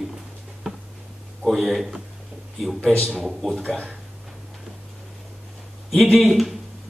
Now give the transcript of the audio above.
Koje i u pesmu utkah. Idi.